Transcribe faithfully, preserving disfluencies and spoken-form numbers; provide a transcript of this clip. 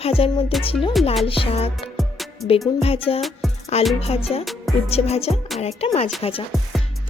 ভাজার মধ্যে ছিল লাল শাক, বেগুন ভাজা, আলু ভাজা, উচ্ছে ভাজা আর একটা মাছ ভাজা।